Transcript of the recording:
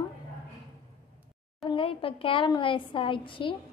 பாருங்க, இப்போ கேரமலைஸ் ஆயிடுச்சு.